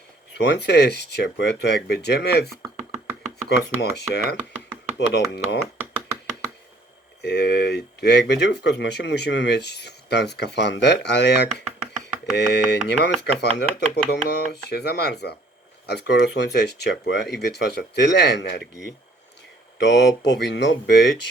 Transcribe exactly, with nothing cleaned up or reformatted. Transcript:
Słońce jest ciepłe, to jak będziemy w, w kosmosie, podobno, yy, to jak będziemy w kosmosie, musimy mieć tam skafander, ale jak yy, nie mamy skafandra, to podobno się zamarza. A skoro słońce jest ciepłe i wytwarza tyle energii, to powinno być.